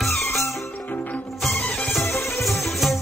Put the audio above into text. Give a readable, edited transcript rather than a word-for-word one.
(no speech)